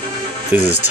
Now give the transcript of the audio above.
This is